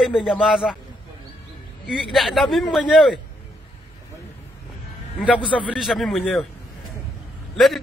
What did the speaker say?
Imenyamaza. Na mimi mwenyewe nitakusafirisha mimi mwenyewe. Let it.